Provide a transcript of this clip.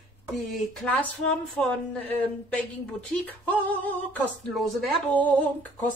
Die Glasform von Baking Boutique, oh, kostenlose Werbung.